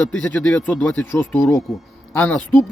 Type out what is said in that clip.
1926 року, а наступний